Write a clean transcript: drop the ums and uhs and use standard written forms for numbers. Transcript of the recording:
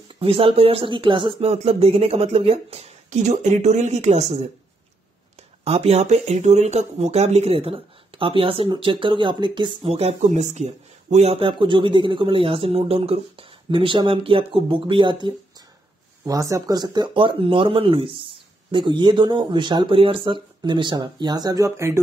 विशाल परिहार sir की classes में मतलब देखने का मतलब क्या कि जो एडिटोरियल की क्लासेस है, आप यहाँ पे एडिटोरियल का वोकैब लिख रहे थे ना, तो आप यहाँ से चेक करो कि आपने किस वोकैब को मिस किया, वो यहाँ पे आपको जो भी देखने को मिले यहाँ से नोट डाउन करो। निमिषा मैम की आपको बुक भी आती है, वहां से आप कर सकते हैं। और नॉर्मन लुइस, देखो ये दोनों विशाल परिहार सर, निमिषा मैम, यहाँ से आप जो आप।